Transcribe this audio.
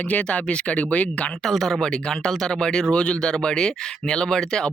Panchayat office కాడికి పోయి గంటల తరబడి, గంటల తరబడి, రోజుల తరబడి నిలబడితే.